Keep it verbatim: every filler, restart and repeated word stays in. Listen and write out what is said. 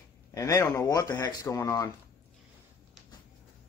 And they don't know what the heck's going on.